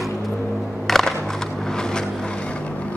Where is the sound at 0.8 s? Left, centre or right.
Centre.